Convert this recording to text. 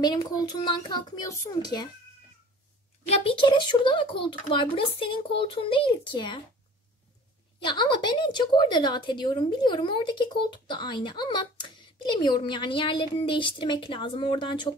Benim koltuğumdan kalkmıyorsun ki. Ya bir kere şurada da koltuk var. Burası senin koltuğun değil ki. Ya ama ben en çok orada rahat ediyorum. Biliyorum oradaki koltuk da aynı ama bilemiyorum yani yerlerini değiştirmek lazım. Oradan çok